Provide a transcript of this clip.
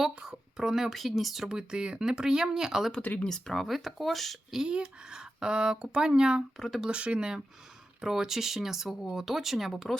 Про необхідність робити неприємні, але потрібні справи також. І купання проти блошини, про очищення свого оточення або просто.